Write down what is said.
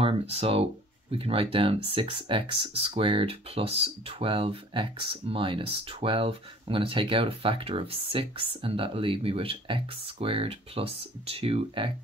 So we can write down 6x squared plus 12x minus 12. I'm going to take out a factor of 6, and that'll leave me with x squared plus 2x.